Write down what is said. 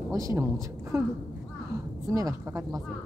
美味しいのももちゃん。爪が引っかかってますよ。